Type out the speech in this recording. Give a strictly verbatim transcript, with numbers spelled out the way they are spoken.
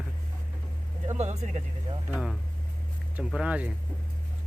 이제 엄마가 없으니까 지금, 그죠? 어. 좀 불안하지.